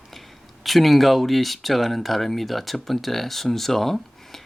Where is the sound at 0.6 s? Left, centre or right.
Centre.